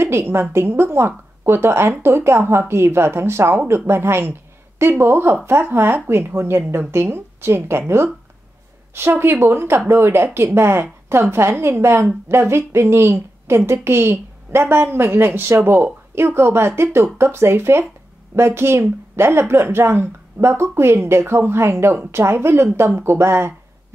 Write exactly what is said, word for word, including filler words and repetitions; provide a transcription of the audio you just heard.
Quyết định mang tính bước ngoặt của Tòa án tối cao Hoa Kỳ vào tháng sáu được ban hành, tuyên bố hợp pháp hóa quyền hôn nhân đồng tính trên cả nước. Sau khi bốn cặp đôi đã kiện bà, thẩm phán liên bang David Benning, Kentucky đã ban mệnh lệnh sơ bộ yêu cầu bà tiếp tục cấp giấy phép. Bà Kim đã lập luận rằng bà có quyền để không hành động trái với lương tâm của bà.